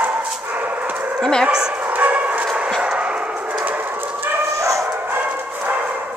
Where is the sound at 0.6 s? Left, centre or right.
Right.